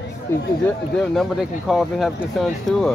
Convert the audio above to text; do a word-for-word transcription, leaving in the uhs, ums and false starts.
Is, is, there, is there a number they can call if they have concerns too? Or?